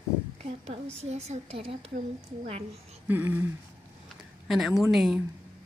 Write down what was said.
Berapa usia saudara perempuan? Anakmu nih.